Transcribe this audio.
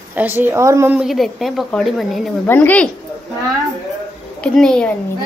ऐसे। और मम्मी की देखते हैं पकौड़ी बनी नहीं बन गई। हाँ। कितनी ये बनी?